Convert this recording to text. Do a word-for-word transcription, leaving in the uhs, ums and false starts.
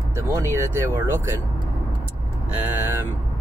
The money that they were looking, um,